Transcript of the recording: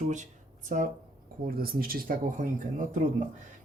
Kurde, zniszczyć taką choinkę, no trudno.